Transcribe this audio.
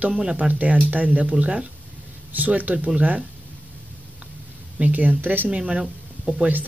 Tomo la parte alta del dedo pulgar, suelto el pulgar, me quedan 3 en mi mano opuesta.